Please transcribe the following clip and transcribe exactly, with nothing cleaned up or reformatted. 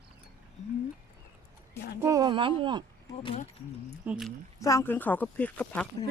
ก็มะม่วง สร้างกินเขาก็พริกกับผัก.